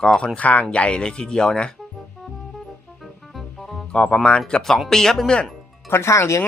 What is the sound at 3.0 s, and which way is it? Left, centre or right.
Music, centre.